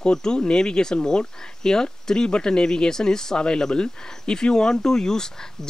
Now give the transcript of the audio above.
Go to navigation mode. Here 3 button navigation is available. If you want to use